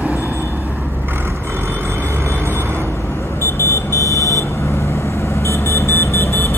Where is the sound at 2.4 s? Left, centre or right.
Right.